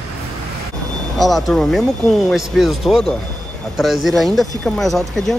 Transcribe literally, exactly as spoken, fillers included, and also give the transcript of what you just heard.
Olha lá, turma, mesmo com esse peso todo, ó, a traseira ainda fica mais alta que a dianteira.